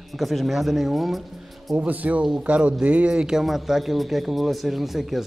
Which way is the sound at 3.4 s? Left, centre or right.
Centre.